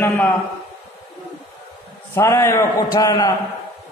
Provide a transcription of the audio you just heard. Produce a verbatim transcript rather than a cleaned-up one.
એનામાં સારા એવા કોઠારના.